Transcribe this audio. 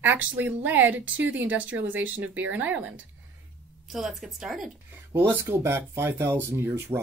actually led to the industrialization of beer in Ireland. So let's get started. Well, let's go back 5,000 years roughly.